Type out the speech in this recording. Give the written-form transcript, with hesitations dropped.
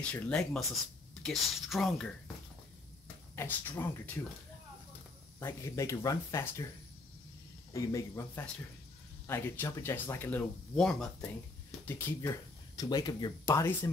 Your leg muscles get stronger and stronger too. Like it can make you run faster. It can make you run faster. Like a jumping jack is like a little warm-up thing to wake up your bodies and